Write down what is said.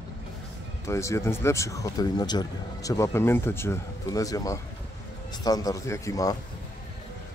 To jest jeden z lepszych hoteli na Dżerbie. Trzeba pamiętać, że Tunezja ma standard, jaki ma.